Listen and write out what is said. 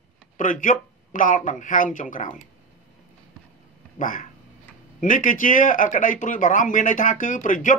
ប្រយុទ្ធដល់ដង្ហើមចុងក្រោយ។ បាទ នេះគឺជាក្តីព្រួយបារម្ភ មានន័យថាគឺប្រយុទ្ធ។